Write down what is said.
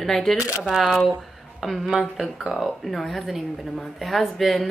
And I did it about a month ago. No, it hasn't even been a month. It has been